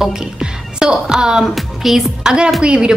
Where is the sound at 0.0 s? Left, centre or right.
Centre.